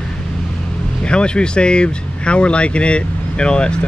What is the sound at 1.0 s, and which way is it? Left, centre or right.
Speech, centre.